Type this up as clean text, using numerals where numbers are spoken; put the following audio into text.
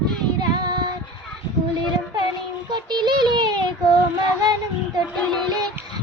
குளிரும் பனியும் கொட்டிலே கோமகனும் தொட்டிலே.